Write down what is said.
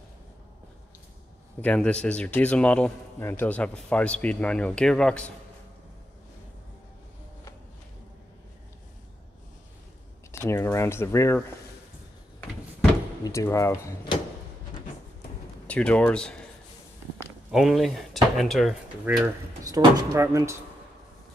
Again, this is your diesel model and it does have a 5-speed manual gearbox. Continuing around to the rear, we do have two doors only to enter the rear storage compartment.